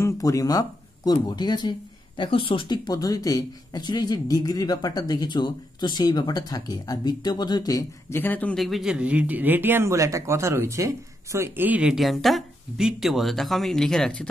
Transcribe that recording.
পরিমাপ করব, ঠিক আছে। দেখো ষষ্টিক পদ্ধতিতে অ্যাকচুয়ালি যে ডিগ্রির ব্যাপারটা দেখেছো, তো সেই ব্যাপারটা থাকে। আর বৃত্তীয় পদ্ধতিতে যেখানে তুমি দেখবে যে রেডিয়ান বলে একটা কথা রয়েছে, সো এই রেডিয়ানটা বৃত্তীয় পদ্ধতি। দেখো আমি লিখে রাখছি।